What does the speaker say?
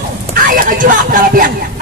Ai ïa ka jubab kaba biang.